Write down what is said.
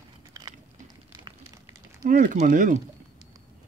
Olha que maneiro.